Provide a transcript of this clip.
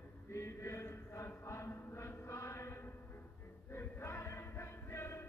Wie wird das anders sein? Begleiten wir.